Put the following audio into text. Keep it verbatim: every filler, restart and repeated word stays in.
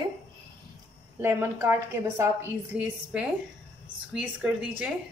Lemon काट के बस आप इजीली इस पर स्क्वीज़ कर दीजिए।